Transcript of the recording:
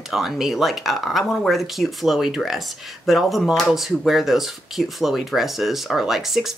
on me. Like, I want to wear the cute flowy dress, but all the models who wear those cute flowy dresses are like 6